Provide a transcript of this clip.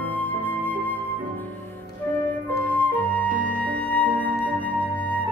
(no speech)